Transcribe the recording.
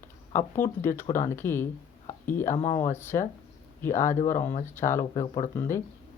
అప్పుని తీర్చుకోవడానికి ఈ అమావాస్య, ఈ ఆదివారం అమావాస్య చాలా ఉపయోగపడుతుంది.